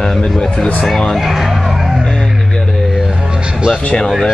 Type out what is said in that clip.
Midway through the salon. And you've got a left channel there.